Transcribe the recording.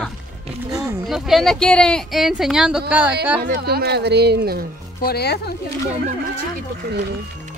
Nos tiene que ir enseñando cada casa. Es tu madrina. Por eso, más chiquito.